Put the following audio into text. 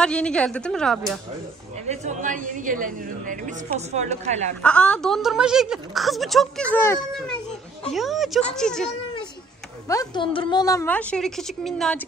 Yeni geldi değil mi Rabia? Evet, onlar yeni gelen ürünlerimiz. Fosforlu kalem. Aa, dondurma şekli. Kız bu çok güzel. Ya çok cici. Bak dondurma olan var. Şöyle küçük minnacık.